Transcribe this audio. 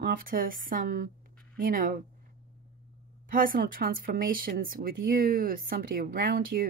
After some, you know, personal transformations with you, somebody around you.